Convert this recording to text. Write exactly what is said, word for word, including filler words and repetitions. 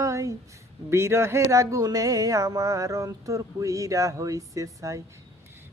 বিরহের আগুনে আমার অন্তর পুইরা হইছে ছাই।